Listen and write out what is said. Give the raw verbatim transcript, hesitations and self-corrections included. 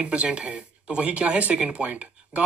Present है। तो वही क्या है, सेकंड पॉइंट।